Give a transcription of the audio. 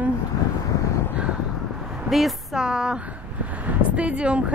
This stadium.